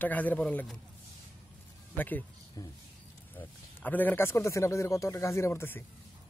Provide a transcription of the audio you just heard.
টাকা হাজিরা পড়ান লাগবে নাকি? আপনাদের এখানে কাজ করতেছেন, আপনাদের কত টাকা হাজিরা পড়তেছে?